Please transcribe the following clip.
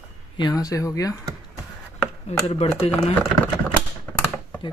यहाँ से हो गया, इधर बढ़ते जाना है।